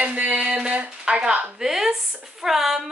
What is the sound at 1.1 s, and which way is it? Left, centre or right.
Speech, right.